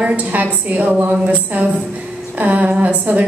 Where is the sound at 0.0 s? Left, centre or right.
Right.